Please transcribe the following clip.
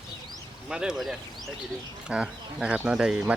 มาได้บ่เนี่ยใช้กี่ดึง นะครับเนาะได้มัด